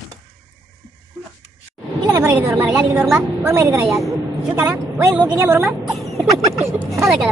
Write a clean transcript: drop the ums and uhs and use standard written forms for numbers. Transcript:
إلا نفر يريد ورما، ريال يريد ورما، ورما يريد ريال. شو كلام؟ وين ممكن يا مرمى؟ هذا كلام.